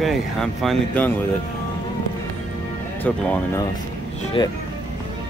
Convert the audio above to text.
Okay, I'm finally done with it. Took long enough. Shit.